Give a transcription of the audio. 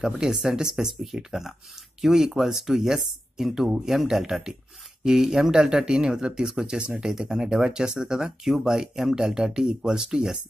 కాబట్టి ఎస్ అంటే specific heat కన్నా. Q equals to S into m delta T. ఈ ఎం డెల్టా టీని ఇవతల తీసుకొచ్చేసినట్టయితే కన్నా డివైడ్ చేస్తుంది కదా, Q by m delta T equals to S.